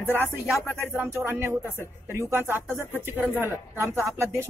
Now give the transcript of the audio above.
जर असं या प्रकारे जर आमच्यावर अन्याय होत असेल तर युवकांचं आता जर खच्चीकरण झालं तर आमचा आपला देश.